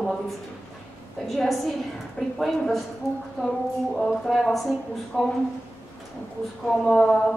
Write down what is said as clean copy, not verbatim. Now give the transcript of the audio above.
Automaticky. Takže ja si pripojím vrstvu, ktorá je vlastne kúskom.